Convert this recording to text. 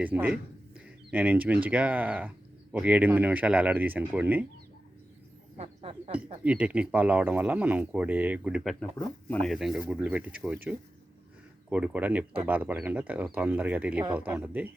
చేసింది. నేను ఇంచుమించుగా ఒక 7-8 నిమిషాలు ఎలాడదీశాను కోడిని. ఈ టెక్నిక్ ఫాలో అవడం వల్ల మనం కోడి గుడ్డు పెట్టినప్పుడు మనం ఈ విధంగా గుడ్లు పెట్టించుకోవచ్చు. కోడి కూడా నొప్పితో బాధపడకుండా తొందరగా రిలీఫ్ అవుతూ ఉంటుంది.